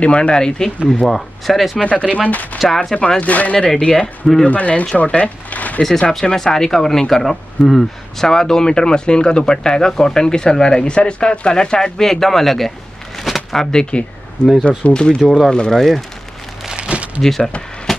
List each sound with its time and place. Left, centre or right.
0.0 s speech: left
1.0 s speech: centre
1.8 s speech: left
2.6 s speech: centre
3.2 s speech: left
3.5 s speech: left
4.5 s speech: left
5.8 s speech: centre
12.1 s speech: centre
13.2 s a sound: centre
13.7 s speech: left
16.7 s a sound: right
17.2 s speech: centre
17.9 s a sound: centre